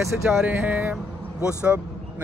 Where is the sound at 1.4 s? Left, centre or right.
Centre.